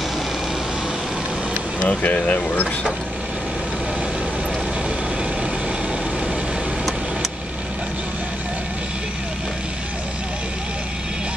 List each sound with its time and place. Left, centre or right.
1.9 s speech: left